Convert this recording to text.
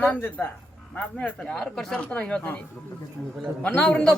ಯಾರು ಕರ್ಸ್ಯಾರ ಅಂತ ನಾ ಹೇಳ್ತೇನೆ. ಹೊನ್ನಾವರಿಂದ.